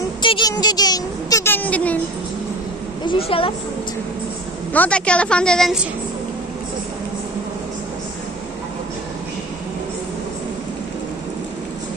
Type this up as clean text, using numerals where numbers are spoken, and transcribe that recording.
Ježíš, elefant. No tak elefant je ten tři.